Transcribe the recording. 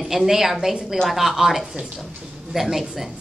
And they are basically like our audit system. Does that make sense?